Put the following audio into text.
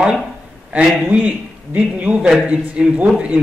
And we did knew that it's involved in